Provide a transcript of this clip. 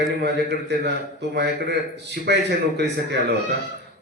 माझ्याकडे त्यांना तो माझ्याकडे शिपाईच्या नोकरीसाठी आला होता.